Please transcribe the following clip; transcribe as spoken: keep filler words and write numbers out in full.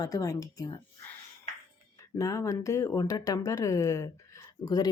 பார்த்து வாங்கிக்கோங்க. நான் வந்து ஒன்றரை டம்ளர் குதிரை.